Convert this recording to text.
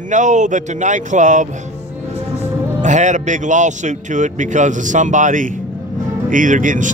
Know that the nightclub had a big lawsuit to it because of somebody either getting